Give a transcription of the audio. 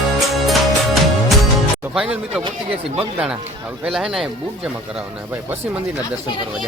તો ફાઇનલ મિત્રો, પહોંચી ગયા છીએ બગદાણા. હવે પહેલા હે ને બૂટ જમા કરાવવાના ભાઈ, પછી મંદિરના દર્શન કરવા.